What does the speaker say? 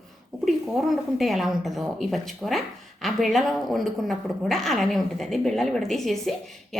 ఇప్పుడు ఈ కూర వండుకుంటే ఎలా ఉంటుందో ఈ పచ్చికూర ఆ బిళ్ళలు వండుకున్నప్పుడు కూడా అలానే ఉంటుంది. అది బిళ్ళలు విడదీసేసి.